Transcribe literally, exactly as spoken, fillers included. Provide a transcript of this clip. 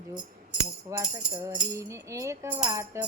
જો. મુખવાસ કરીને એક વાત.